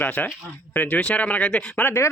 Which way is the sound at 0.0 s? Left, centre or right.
Left.